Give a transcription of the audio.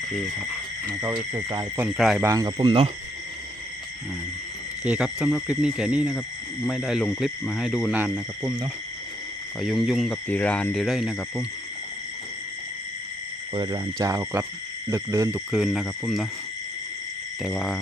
โอเคครับมาเข้าเอ็กซ์ไซส์ผ่อนคลายบางกับผมเนาะ โอเคครับสำหรับคลิปนี้แค่นี้นะครับ ไม่ได้ลงคลิปมาให้ดูนานนะครับผมเนาะ ก็ยุ่งยุ่งๆกับตีรานดีเลยนะครับผม เปิดร้านเจ้ากลับดึกเดินทุกคืนนะครับผมเนาะ แต่ว่า